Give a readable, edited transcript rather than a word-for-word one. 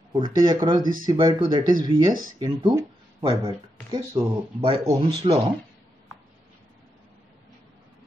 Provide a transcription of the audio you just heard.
Voltage across this C by 2, that is Vs into Y by 2. Okay, so by Ohm's law,